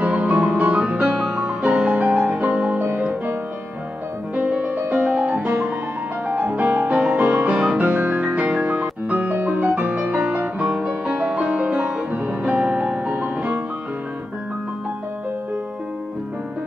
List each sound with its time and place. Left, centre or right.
0.0 s music: right
4.4 s music: right
9.8 s music: right
13.1 s music: right